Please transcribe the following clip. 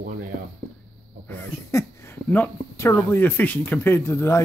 1 hour operation. Not terribly efficient compared to today.